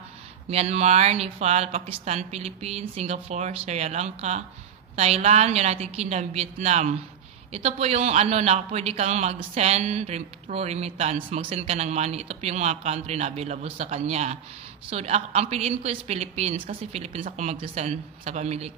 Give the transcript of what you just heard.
Myanmar, Nepal, Pakistan, Philippines, Singapore, Sri Lanka, Thailand, United Kingdom, Vietnam. Ito po yung ano na pwede kang mag-send through remittance, mag-send ka ng money. Ito po yung mga country na available sa kanya. So, ang piliin ko is Philippines kasi Philippines ako mag-send sa pamilya.